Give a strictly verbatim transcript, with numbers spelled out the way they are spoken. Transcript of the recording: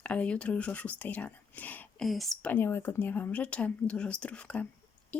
Ale jutro już o szóstej rano. Wspaniałego dnia Wam życzę, dużo zdrówka.